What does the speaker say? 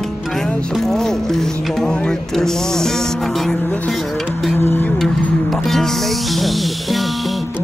As always, I rely on the listener and viewer to make sense of it.